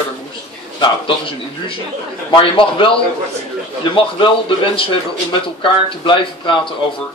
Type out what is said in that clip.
Moest. Nou, dat is een illusie. Maar je mag wel de wens hebben om met elkaar te blijven praten over.